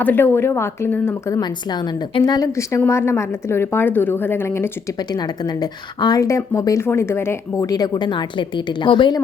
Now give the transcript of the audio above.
അവരുടെ ഓരോ വാക്കിൽ നിന്നും നമുക്കത് മനസ്സിലാകുന്നുണ്ട്. എന്നാലും കൃഷ്ണകുമാറിന്റെ മരണത്തിൽ ഒരുപാട് ദുരൂഹതകൾ ഇങ്ങനെ ചുറ്റിപ്പറ്റി നടക്കുന്നുണ്ട്. ആളുടെ മൊബൈൽ ഫോൺ ഇതുവരെ ബോഡിയുടെ കൂടെ നാട്ടിലെത്തിയിട്ടില്ല. മൊബൈൽ.